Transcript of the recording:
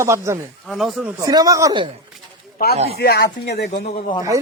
পাত জানে, সিনেমা করে। পাত দিছে আছিঙে যে গন্ধ করবো।